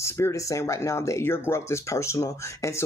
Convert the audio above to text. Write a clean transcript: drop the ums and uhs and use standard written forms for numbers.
Spirit is saying right now that your growth is personal. And so